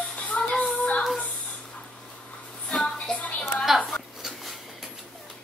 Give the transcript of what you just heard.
This one just sucks. So it's gonna be Oh.